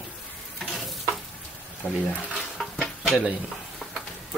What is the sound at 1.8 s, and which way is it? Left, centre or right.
Speech, left.